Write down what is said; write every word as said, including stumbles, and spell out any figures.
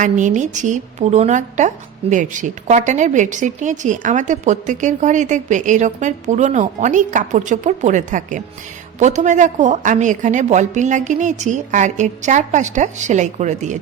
আর নিয়ে নিচ্ছি পুরনো একটা বেডশিট, কটনের বেডশিট নিয়েছি। আমাদের প্রত্যেকের ঘরেই দেখবে এরকমের পুরনো অনেক কাপড় চোপড় পরে থাকে। প্রথমে দেখো আমি এখানে বলপিন লাগিয়ে নিয়েছি আর এর চার পাঁচটা সেলাই করে দিয়েছি।